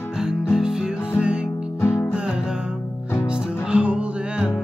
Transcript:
And if you think that I'm still holding